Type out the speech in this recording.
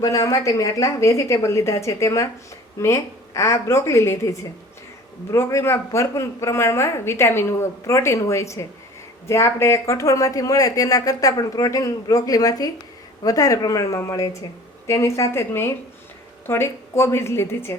બનાવવા માટે મેં આટલા વેજીટેબલ લીધા છે. તેમાં મેં આ બ્રોકલી લીધી છે. બ્રોકલીમાં ભરપૂર પ્રમાણમાં વિટામિન, પ્રોટીન હોય છે, જે આપણે કઠોળમાંથી મળે તેના કરતાં પણ પ્રોટીન બ્રોકલીમાંથી વધારે પ્રમાણમાં મળે છે. તેની સાથે જ મેં થોડીક કોબીજ લીધી છે.